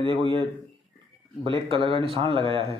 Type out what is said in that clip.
देखो ये black colour का निशान लगाया है।